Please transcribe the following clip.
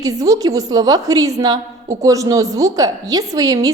Звуків у словах різна. У кожного звука є своє місце.